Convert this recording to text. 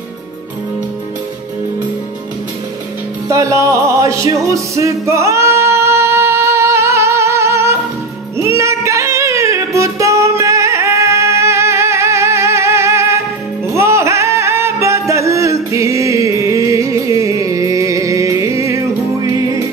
तलाश उसको न कर बुतों में, वो है बदलती हुई।